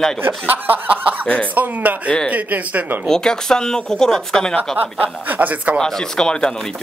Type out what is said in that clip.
ないと思うし、そんな経験してんのに。お客さんの心はつかめなかったみたいな。足つかまれたのに。足つかまれたのに。